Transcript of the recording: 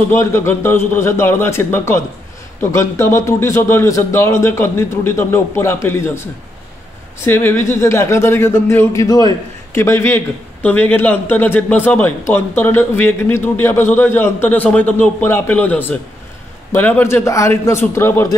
શોધવાની, તો ઘનતાનું સૂત્ર છે દળના છેદમાં કદ. તો ઘનતામાં ત્રુટિ શોધવાની હશે, દળ અને કદની ત્રુટિ તમને ઉપર આપેલી જ હશે. સેમ એવી જ રીતે દાખલા તરીકે તમને એવું કીધું હોય કે ભાઈ વેગ, તો વેગ એટલે અંતરના છેદમાં સમય. તો અંતર અને વેગની ત્રુટિ આપણે શોધવાની છે, અંતર અને સમય તમને ઉપર આપેલો જ હશે, બરાબર છે? તો આ રીતના સૂત્ર પરથી.